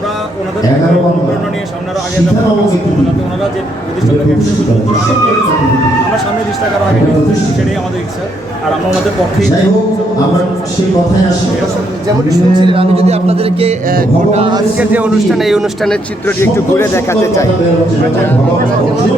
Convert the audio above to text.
আমরা ওনাদের অনুপ্রেরণা নিয়ে সামনে আরো আগে যাবো, যাতে ওনারা যে প্রতিষ্ঠানটাকে আমরা সামনে দেশটাকে আরো আগে নিয়ে যেতে, সেটাই আমাদের ইচ্ছা। আর আমরা ওনাদের পক্ষেই। যাই হোক, আমরা সেই কথায় আসি। যেমনটি শুনছিলেন, আমি যদি আপনাদেরকে গোটা আজকের যে অনুষ্ঠান, এই অনুষ্ঠানের চিত্রটি একটু ঘুরে দেখাতে চাই।